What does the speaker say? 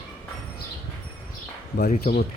বাড়ি চমৎকার।